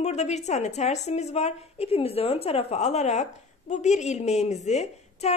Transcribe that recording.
Burada bir tane tersimiz var. İpimizi ön tarafa alarak bu bir ilmeğimizi ters